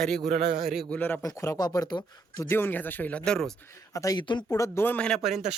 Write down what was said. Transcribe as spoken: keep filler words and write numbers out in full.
Regular regular आपण खुराक वापरतो तो देऊन घ्यायचा शेळीला दररोज. आता इथून पुढं दोन महिन्यापर्यंत.